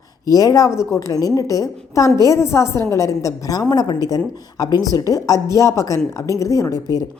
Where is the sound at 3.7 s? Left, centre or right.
Left.